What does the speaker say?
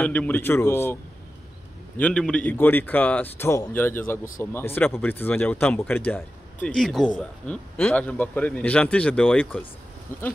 Ndi muri Gucuruza. Iyo ndi muri Eagle Liquor Store. Ngerageza gusoma. Ese uriya publicité izongera gutambuka ryari? Eagle. Yaje mbakore. Ni Gentil Gedeon wayikoze.